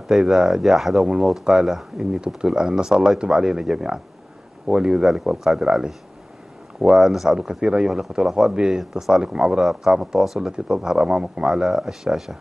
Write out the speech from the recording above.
حتى إذا جاء أحدهم الموت قال إني تبت الآن. نسأل الله يتوب علينا جميعا، ولي ذلك والقادر عليه. ونسعد كثيرا أيها الأخوة والأخوات باتصالكم عبر أرقام التواصل التي تظهر أمامكم على الشاشة.